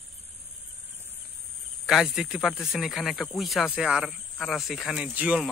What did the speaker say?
Guys দেখতে পারতেছেন এখানে একটা কুইচা আছে, আর আছে এখানে জিওল।